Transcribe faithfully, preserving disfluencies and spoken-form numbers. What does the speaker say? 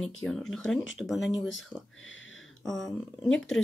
Ее нужно хранить, чтобы она не высохла. Некоторые